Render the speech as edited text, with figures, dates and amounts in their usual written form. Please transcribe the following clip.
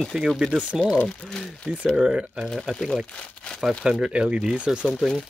Think it would be this small. These are, I think, like 500 LEDs or something.